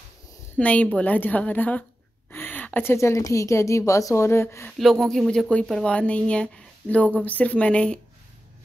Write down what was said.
नहीं बोला जा रहा। अच्छा चलें ठीक है जी, बस। और लोगों की मुझे कोई परवाह नहीं है, लोग सिर्फ मैंने।